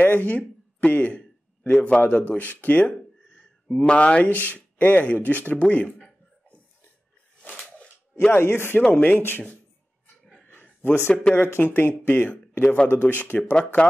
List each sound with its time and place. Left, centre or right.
0.0 s speech: left
3.6 s speech: centre
7.5 s a sound: centre
8.3 s speech: left
8.9 s speech: left
10.4 s a sound: left
11.3 s speech: left
13.4 s speech: centre